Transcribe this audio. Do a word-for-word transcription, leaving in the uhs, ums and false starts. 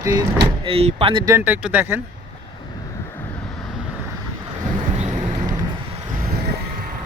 এই পানির ড্রেনটা একটু দেখেন।